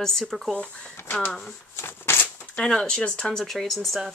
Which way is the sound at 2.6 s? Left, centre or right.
Centre.